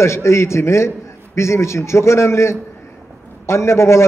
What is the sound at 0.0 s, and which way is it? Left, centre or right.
A man's voice, left.